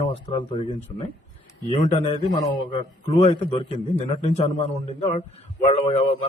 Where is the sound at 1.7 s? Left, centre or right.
Left.